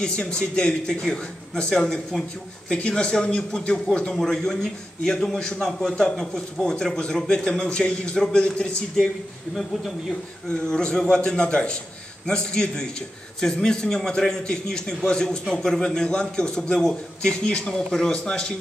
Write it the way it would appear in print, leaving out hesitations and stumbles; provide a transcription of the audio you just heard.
79 таких населених пунктів. Такі населені пункти в кожному районі. І я думаю, що нам поетапно, поступово треба зробити. Ми вже їх зробили 39, і ми будемо їх розвивати надалі. Наслідуюче, це зміцнення матеріально-технічної бази установ первинної ланки, особливо в технічному переоснащенні.